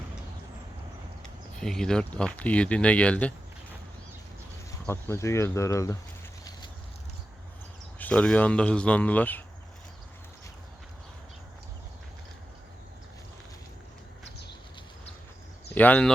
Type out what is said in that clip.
2, 4, 6, 7 ne geldi? Atmaca geldi herhalde. Kuşlar bir anda hızlandılar. Yani.